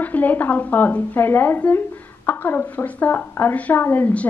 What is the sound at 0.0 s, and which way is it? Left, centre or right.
A woman's voice, left.